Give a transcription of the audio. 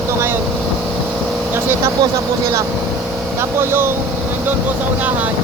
Ito ngayon. Kasi tapos na po sila. Tapos yung nandun po sa unahan.